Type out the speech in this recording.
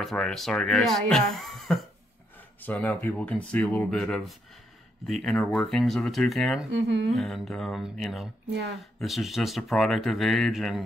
Arthritis. Sorry, guys. Yeah. So now people can see a little bit of the inner workings of a toucan. And, you know, this is just a product of age and